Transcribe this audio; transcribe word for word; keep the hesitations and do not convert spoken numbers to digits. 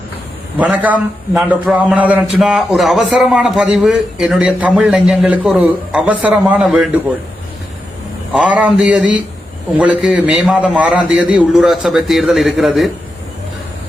வணக்கம், நான் டாக்டர் ராமநாதன் அர்ச்சுனா. ஒரு அவசரமான பதிவு, என்னுடைய தமிழ் நெஞ்சங்களுக்கு ஒரு அவசரமான வேண்டுகோள். ஆறாம் தேதி உங்களுக்கு மே மாதம் ஆறாம் தேதி உள்ளூராட்சி சபை தேர்தல் இருக்கிறது.